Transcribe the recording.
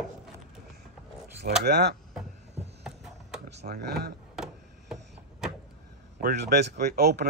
Just like that. Just like that. We're just basically opening.